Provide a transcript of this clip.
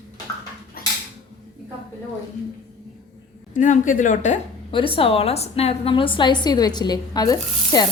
ഇനി നമുക്കിതിലോട്ട് ഒരു സവാള നേരത്തെ നമ്മൾ സ്ലൈസ് ചെയ്ത് വെച്ചില്ലേ, അത് ചേർക്കാം.